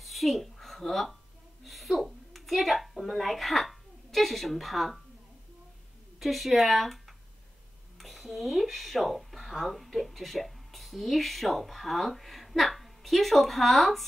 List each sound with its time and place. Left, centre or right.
0.0 s a sound: centre
1.6 s a woman's voice: centre
6.1 s speech: centre